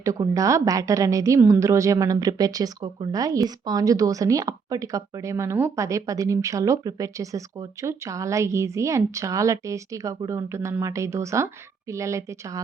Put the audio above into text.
పెట్టకుండా బ్యాటర్ అనేది ముందు రోజే మనం ప్రిపేర్ చేసుకోకుండా ఈ స్పాంజ్ దోశని అప్పటికప్పుడే మనము 10 నిమిషాల్లో ప్రిపేర్ చేసేసుకోవచ్చు. చాలా ఈజీ అండ్ చాలా టేస్టీగా కూడా ఉంటుందన్నమాట ఈ దోశ. పిల్లలైతే చాలా.